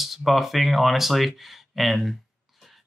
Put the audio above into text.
Buffing, honestly, and